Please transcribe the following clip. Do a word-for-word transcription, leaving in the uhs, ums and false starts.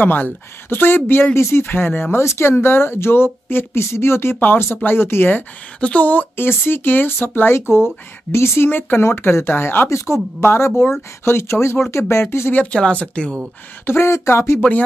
कमाल। दोस्तों ये B L D C fan है, मतलब इसके अंदर जो एक P C B होती है, पावर सप्लाई होती है दोस्तों, वो ए सी के सप्लाई को डी सी में कन्वर्ट कर देता है। आप इसको बारह वोल्ट सॉरी चौबीस वोल्ट के बैटरी से भी आप चला सकते हो। तो फिर ये काफ़ी बढ़िया।